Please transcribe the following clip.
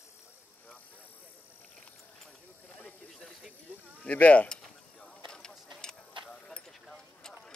Libera.